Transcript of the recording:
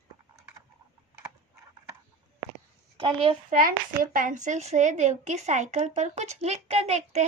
चलिए फ्रेंड्स, ये पेंसिल से देव की साइकिल पर कुछ लिख कर देखते हैं।